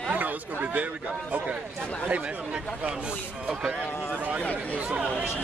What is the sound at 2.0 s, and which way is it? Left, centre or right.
Speech, right.